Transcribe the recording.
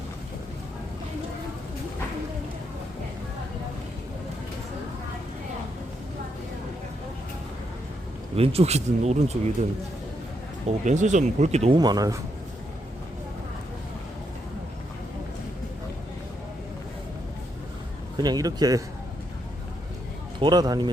왼쪽이든 오른쪽이든 면세점 볼 게 너무 많아요. 그냥 이렇게 돌아다니면.